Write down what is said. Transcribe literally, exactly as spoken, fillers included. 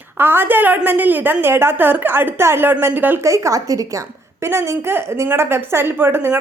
ആദ്യ അലോട്ട്മെൻറ്റിൽ ഇടം നേടാത്തവർക്ക് അടുത്ത അലോട്ട്മെൻറ്റുകൾക്കായി കാത്തിരിക്കാം. പിന്നെ നിങ്ങൾക്ക് നിങ്ങളുടെ വെബ്സൈറ്റിൽ പോയിട്ട് നിങ്ങളുടെ.